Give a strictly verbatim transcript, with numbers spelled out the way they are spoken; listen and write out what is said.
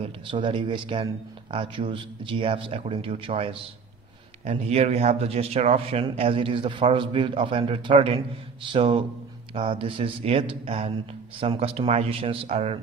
So that you guys can uh, choose GApps according to your choice. And here we have the gesture option, as it is the first build of Android thirteen, so uh, this is it, and some customizations are.